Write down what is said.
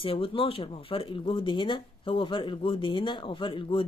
يساوي 12. ما هو فرق الجهد هنا هو فرق الجهد هنا هو فرق الجهد.